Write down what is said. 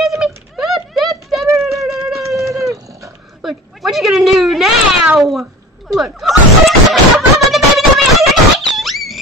Look, what you gonna do now? Look.